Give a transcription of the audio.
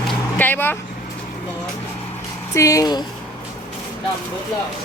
ไกลปะ ร้อน จริง ดำเบิดแล้ว